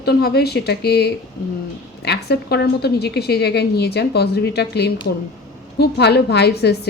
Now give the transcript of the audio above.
হবে, সেটাকে অ্যাকসেপ্ট করার মতো নিজেকে সেই জায়গায় নিয়ে যান, পজিটিভিটিটা ক্লেম করুন। খুব ভালো ভাইবস এসছে।